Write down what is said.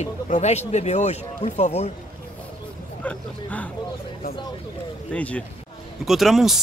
Promete não beber hoje, por favor. Entendi. Encontramos um